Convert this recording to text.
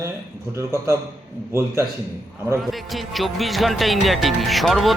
ভোটের কথা বলতে আসিনি আমরা। দেখছেন 24 ঘন্টা ইন্ডিয়া টিভি। সর্ব।